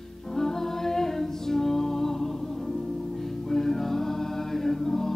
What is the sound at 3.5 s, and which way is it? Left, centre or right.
Music, centre.